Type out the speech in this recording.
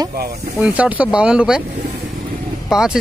5952 रुपये। 5।